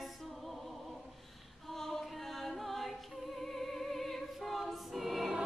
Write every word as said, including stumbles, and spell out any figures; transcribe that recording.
Soul. How can I keep from singing?